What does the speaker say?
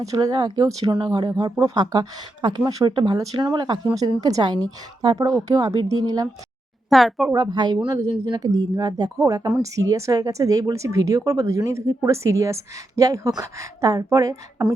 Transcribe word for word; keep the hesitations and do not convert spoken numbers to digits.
চলে যাওয়া, কেউ ছিল না ঘরে, ঘর পুরো ফাঁকা। কাকিমার শরীরটা ভালো ছিল না বলে কাকিমা সেদিনকে যায়নি। তারপর ওকেও আবির দিয়ে নিলাম। তারপর ওরা ভাই বোনও দুজন দুজনকে দিয়ে দিল। আর দেখো ওরা কেমন সিরিয়াস হয়ে গেছে, যেই বলেছি ভিডিও করবো দুজনেই দেখি পুরো সিরিয়াস। যাই হোক, তারপরে আমি।